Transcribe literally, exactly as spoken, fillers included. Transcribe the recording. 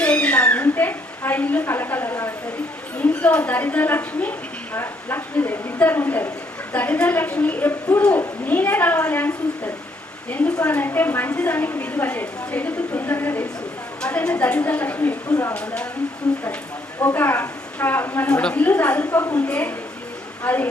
లాగా ఉంటే ఆ ఇల్లు కలకలలాడుతుంది. ఇంట్లో దరిద్ర లక్ష్మి, ఆ లక్ష్మీదేవి ఇద్దరు ఉంటారు. దరిద్ర లక్ష్మి ఎప్పుడు నేనే రావాలి అని చూస్తుంది. ఎందుకు అని అంటే మంచిదానికి విలువ లేదు, చెడుకు తొందరగా తెలుసు. అతను దరిద్ర లక్ష్మి ఎప్పుడు రావాలి అని చూస్తారు. ఒక కా- మనం ఇల్లు చదువుకోకుంటే అది.